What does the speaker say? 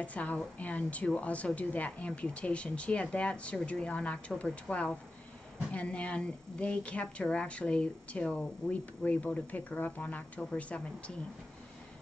Out and to also do that amputation. She had that surgery on October 12th, and then they kept her actually till we were able to pick her up on October 17th.